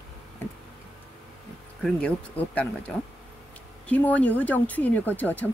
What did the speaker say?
그런 게 없다는 거죠. 김원이 의정 추인을 거쳐.